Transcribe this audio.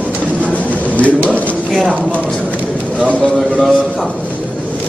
మీరు? K Rambabu sir. Rambabu ఎక్కడ?